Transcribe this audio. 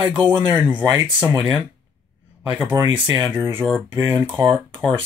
I go in there and write someone in, like a Bernie Sanders or a Ben Carson.